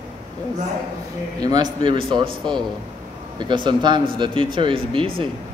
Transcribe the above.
Yes. Right? Okay. You must be resourceful because sometimes the teacher is busy.